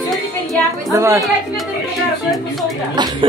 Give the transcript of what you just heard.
Все, теперь я. Давай. Андрей, я тебе дарю подарок, пошел.